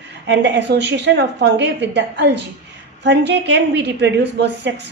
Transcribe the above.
and the association of fungi with the algae. Fungi can be reproduced both sexually.